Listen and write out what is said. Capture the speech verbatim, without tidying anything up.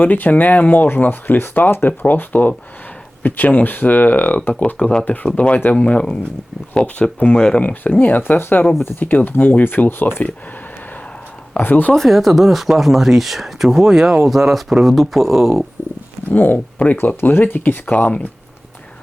Противоріччя не можна схлістати просто під чимось е, тако сказати, що давайте ми, хлопці, помиримося. Ні, це все робиться тільки за допомогою філософії. А філософія — це дуже складна річ. Чого я от зараз приведу по- е, ну, приклад. Лежить якийсь камінь.